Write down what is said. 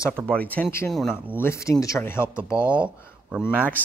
Upper body tension. We're not lifting to try to help the ball. We're maximizing.